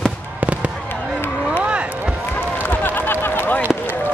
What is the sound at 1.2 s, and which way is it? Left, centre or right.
Run, left.